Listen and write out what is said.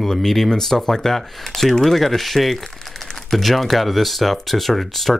The medium and stuff like that. So you really got to shake the junk out of this stuff to sort of start.